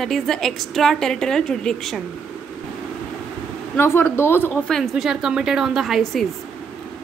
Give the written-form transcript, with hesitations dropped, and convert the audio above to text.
That is the extraterritorial jurisdiction. Now for those offense which are committed on the high seas.